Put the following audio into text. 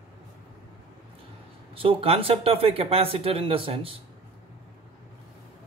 So concept of a capacitor in the sense,